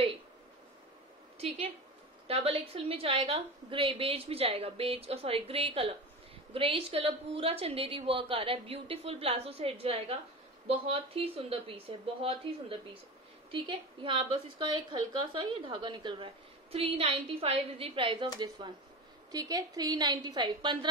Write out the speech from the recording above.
ठीक है, double XL में जाएगा, ग्रे बेज में जाएगा, beige sorry grey colour, greyish colour, पूरा चंदेरी वर्क आ रहा है, beautiful palazzo set जाएगा, बहुत ही सुंदर पीस है, बहुत ही सुंदर पीस है, ठीक है। यहाँ बस इसका एक हल्का सा ये धागा निकल रहा है। 395 is the price of this one, ठीक है, 395। 15।